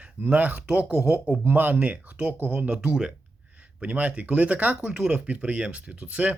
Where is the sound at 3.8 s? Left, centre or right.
Right.